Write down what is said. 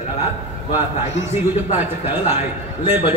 Dallas và tại DC của chúng ta sẽ trở lại Labor.